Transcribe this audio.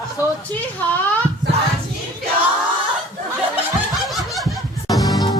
Sochiha.